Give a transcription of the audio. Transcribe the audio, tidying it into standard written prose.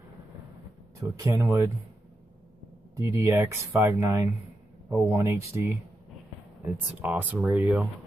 To a Kenwood DDX 5901 HD. It's awesome radio.